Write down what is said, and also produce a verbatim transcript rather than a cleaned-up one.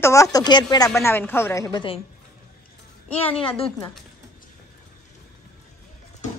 તો વાહ, તો ઘેર પેડા બનાવીને ખવડાવે છે બધા ઈના નીના દૂધના.